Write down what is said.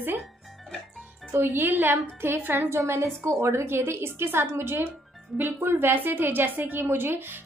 तो ये लैंप थे फ्रेंड्स जो मैंने इसको ऑर्डर किए थे। इसके साथ मुझे बिल्कुल वैसे थे जैसे कि मुझे।